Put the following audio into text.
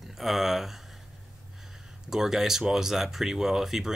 Gourgeist walls that pretty well. If he